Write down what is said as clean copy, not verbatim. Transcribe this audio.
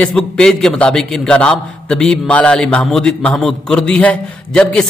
Facebook page के मुताबिक इनका नाम तबीब माला अली महमूद कुर्दी है, जबकि।